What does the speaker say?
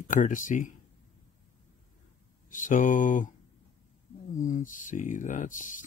Courtesy. So let's see, that's